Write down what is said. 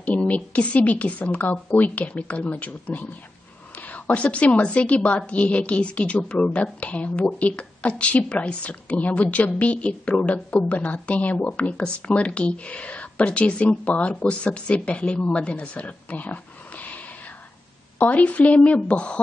इनमें किसी भी किस्म का कोई केमिकल मौजूद नहीं है। और सबसे मज़े की बात यह है कि इसकी जो प्रोडक्ट हैं वो एक अच्छी प्राइस रखती हैं। वो जब भी एक प्रोडक्ट को बनाते हैं वो अपने कस्टमर की परचेजिंग पावर को सबसे पहले मद्देनज़र रखते हैं। ऑरिफ्लेम में बहुत